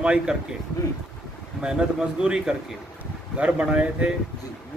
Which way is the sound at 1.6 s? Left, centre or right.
Centre.